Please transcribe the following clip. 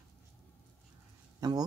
And we'll